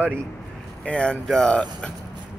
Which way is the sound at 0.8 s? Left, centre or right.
Centre.